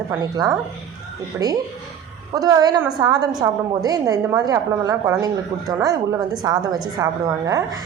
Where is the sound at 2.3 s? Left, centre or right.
Centre.